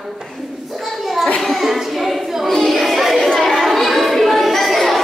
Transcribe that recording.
Co tam děláte?